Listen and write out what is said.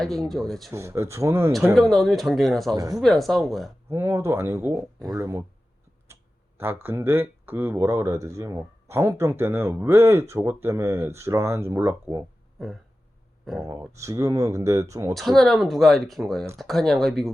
빨갱이죠, 내 친구. 저는 이제 전경 나오면 전경이랑 싸워서 네. 후배랑 싸운 거야. 홍어도 아니고 원래 뭐 다 근데 그 뭐라 그래야 되지, 뭐 광우병 때는 왜 저것 때문에 질환하는지 몰랐고 지금은 근데 좀 어떻게 천안함은 누가 일으킨 거예요? 북한이 한 거예요? 미국?